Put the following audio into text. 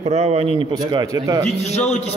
Права они не пускать. Это... Идите жалуйтесь.